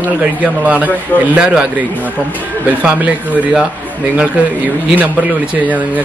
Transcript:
കഴിക്കുക എന്നുള്ളതാണ് എല്ലാവരും ആഗ്രഹിക്കുന്നത്. അപ്പം ബെൽഫാമിലേക്ക് വരിക. നിങ്ങൾക്ക് ഈ നമ്പറിൽ വിളിച്ചു കഴിഞ്ഞാൽ നിങ്ങൾക്ക്.